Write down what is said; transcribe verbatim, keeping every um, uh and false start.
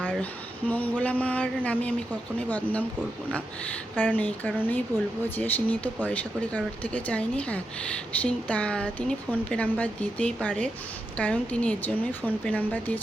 আর মঙ্গলা মার নামে আমি কখনোই বদনাম করব না, কারণ এই কারণেই বলবো যে তিনি তো পয়সা করে কারোর থেকে চাইনি। হ্যাঁ, তা তিনি ফোনপে নাম্বার দিতেই পারে, কারণ তিনি এর জন্যই ফোনপে নাম্বার দিয়েছে।